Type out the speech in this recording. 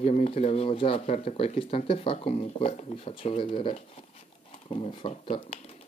Ovviamente le avevo già aperte qualche istante fa, comunque vi faccio vedere come è fatta.